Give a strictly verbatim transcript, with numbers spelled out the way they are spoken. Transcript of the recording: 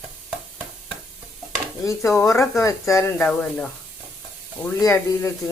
ഈ ചോറൊക്കെ വെച്ചാലുണ്ടാവുമല്ലോ ഉള്ളി അടിയിൽ.